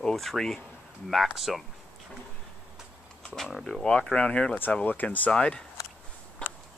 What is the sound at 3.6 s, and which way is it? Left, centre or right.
Speech, centre.